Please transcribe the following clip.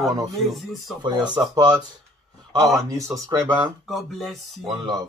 One of you Amazing for your support. Our new subscriber. God bless you. One love.